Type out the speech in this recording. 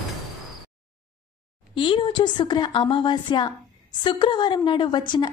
ఈరోజు శుక్ర అమావాస్య. శుక్రవారం నాడు వచ్చిన